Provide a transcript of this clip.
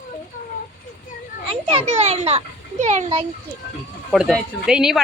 എനിക്കത് വേണ്ട, ഇത് വേണ്ട എനിക്ക്. കൊടുത്തു. ദേ ഇനി.